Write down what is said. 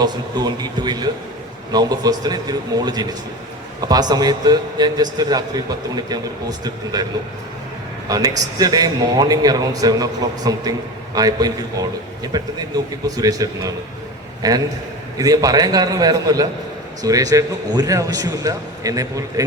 2022-ല് November 1-ന് എനിക്കൊരു മോള് ജനിച്ചു. അപ്പോൾ ആ സമയത്ത് ഞാൻ ജസ്റ്റ് ഒരു രാത്രി 10 മണിക്കാകുമ്പോൾ ഒരു പോസ്റ്റ് ഇട്ടിട്ടുണ്ടായിരുന്നു. Next day morning around 7 o'clock something ആയപ്പോൾ എനിക്കൊരു കോള്. ഞാൻ പെട്ടെന്ന് നോക്കിയപ്പോൾ സുരേഷ് ചേട്ടനാണ്. ആൻഡ് ഇത് ഞാൻ പറയാൻ കാരണം വേറെ ഒന്നുമല്ല, സുരേഷ് ചേട്ടന് ഒരാവശ്യമില്ല എന്നെ പോലെ.